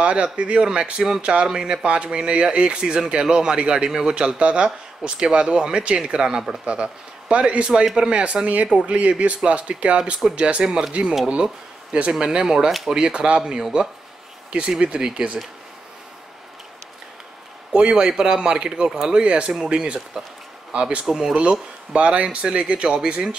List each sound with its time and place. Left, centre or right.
0.0 s speech: right; by 6.6 s centre
6.6 s speech: right
10.6 s speech: centre
10.9 s speech: right
15.0 s speech: centre
17.7 s speech: right
18.9 s speech: centre
19.1 s speech: right
21.0 s speech: centre
21.4 s speech: right